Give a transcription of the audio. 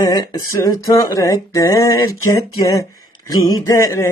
Starek derketiye lîderek.